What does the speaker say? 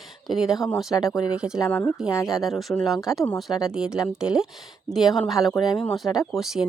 তো এদিকে দেখো মশলাটা করে রেখেছিলাম আমি, পেঁয়াজ, আদা, রসুন, লঙ্কা। তো মশলাটা দিয়ে দিলাম তেলে, দিয়ে এখন ভালো করে আমি মশলাটা কষিয়ে।